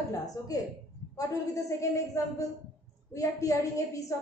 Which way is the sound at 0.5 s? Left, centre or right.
Left.